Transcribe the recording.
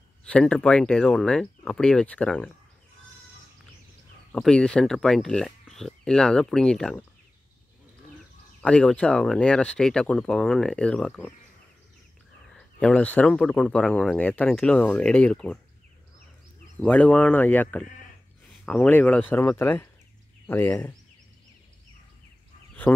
Centre point ஏதோ ஒன்று அப்படியே வச்சுக்கிறாங்க. அப்போ இது சென்டர் பாயிண்ட் இல்லை, இல்லை அதை பிடுங்கிட்டாங்க. அதிகபட்சம் அவங்க நேராக ஸ்ட்ரெயிட்டாக கொண்டு போவாங்கன்னு எதிர்பார்க்குறோம். எவ்வளோ சிரமப்பட்டு கொண்டு போகிறாங்க பாருங்க. எத்தனை கிலோ எடை இருக்கும். வலுவான ஐயாக்கள் அவங்களே இவ்வளோ சிரமத்தில் அதைய.